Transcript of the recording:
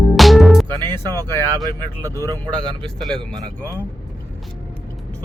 కనీసం ఒక 50 మీటర్ల దూరం కూడా కనిపిస్తలేదు మనకు.